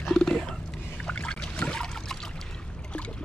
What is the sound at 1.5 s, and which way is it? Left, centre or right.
Trickle, left.